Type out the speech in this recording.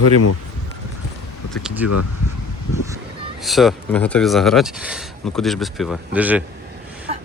Горимо. Отакі діла. Все, ми готові загорати. Ну куди ж без пива? Держи.